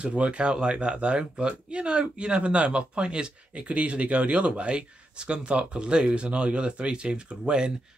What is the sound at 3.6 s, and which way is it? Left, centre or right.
Speech, right.